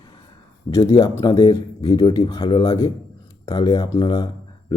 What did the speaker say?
যদি আপনাদের ভিডিওটি ভালো লাগে তাহলে আপনারা।